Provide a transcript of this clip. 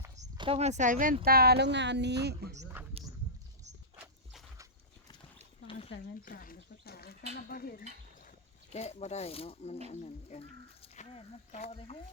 ต้องอาศัยแว่นตาแล้วงานนี้ ต้องอาศัยแว่นตาแล้วก็ตาแล้วเราก็เห็น แกะบ่ได้เนาะมันอันนั้นกัน แว่นมันเกาะเลยเฮ้ย